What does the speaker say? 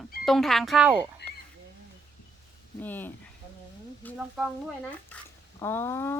ตรงทางเข้า นี่ ขนุนมีลองกองด้วยนะ อ๋อ